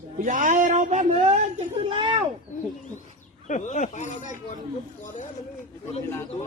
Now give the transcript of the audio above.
ยายเราแป๊บนึงจะขึ้นแล้ว ปลาเราได้ก่อนก่อนนะมันไม่มี